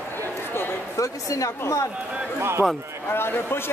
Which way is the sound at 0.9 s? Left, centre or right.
Left.